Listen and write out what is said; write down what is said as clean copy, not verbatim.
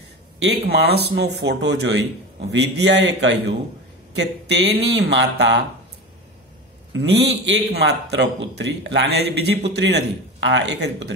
એક માણસનો ફોટો જોઈ વિદ્યાએ કહ્યું કે તેની માતા ની એકમાત્ર પુત્રી, એટલે આની હજી બીજી પુત્રી નથી, આ એક જ પુત્રી.